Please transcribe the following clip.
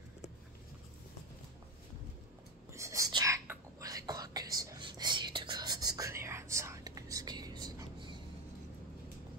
With this check really quick, because the Santa Claus is clear outside. Excuse.